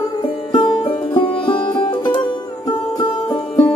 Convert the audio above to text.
(no speech)